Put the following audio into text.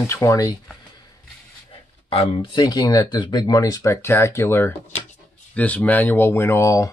20. I'm thinking that this Big Money Spectacular, this manual win all.